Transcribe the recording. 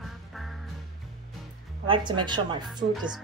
I like to make sure my fruit is